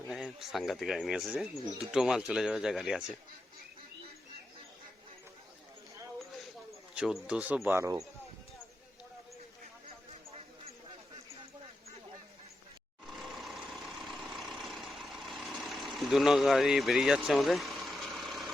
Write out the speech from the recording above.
সাংঘাতিক গাড়ি নিয়ে এসেছে, দুটো মাল চলে যাবে যা গাড়ি আছে। 1412। দুটো গাড়ি বেরিয়ে যাচ্ছে আমাদের।